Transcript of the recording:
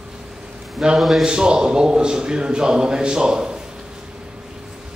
Now when they saw the boldness of Peter and John, when they saw it,